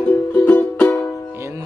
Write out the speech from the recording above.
In